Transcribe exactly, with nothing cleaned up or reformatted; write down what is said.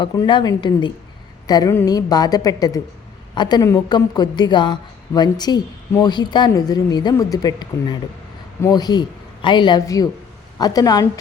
తప్పకుండా వింటుంది. తరుణ్ణి బాధ పెట్టదు. అతను ముఖం కొద్దిగా వంచి మోహిత నుదురు మీద ముద్దు పెట్టుకున్నాడు. మోహి, I love you అతను అంటూ.